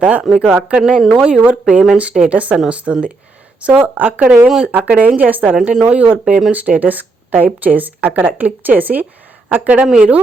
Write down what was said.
మీకు అక్కడనే no your payment status అని వస్తుంది. సో అక్కడ ఏం చేస్తారంటే, know your payment status type చేసి అక్కడ క్లిక్ చేసి అక్కడ మీరు.